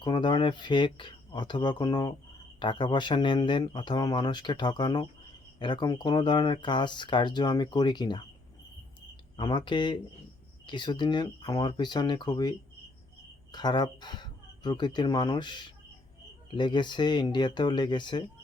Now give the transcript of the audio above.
কোনো ধরনের ফেক অথবা কোনো টাকা পয়সা লেনদেন অথবা মানুষকে ঠকানো এরকম কোনো ধরনের কাজ কার্য আমি করি কি না। আমাকে কিছুদিন আমার পিছনে খুবই খারাপ প্রকৃতির মানুষ লেগেছে, ইন্ডিয়াতেও লেগেছে।